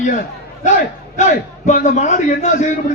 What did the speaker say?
டேய் டேய், இப்ப அந்த மாடு என்ன செய்யணும்?